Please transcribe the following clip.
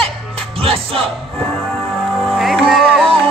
Bless up. Amen.